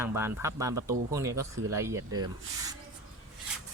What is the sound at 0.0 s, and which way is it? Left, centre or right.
Speech, centre.